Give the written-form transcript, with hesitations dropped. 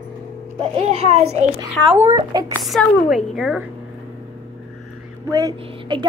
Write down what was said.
But it has a power accelerator with a